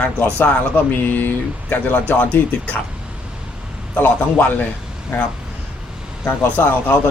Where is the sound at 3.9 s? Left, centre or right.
Left.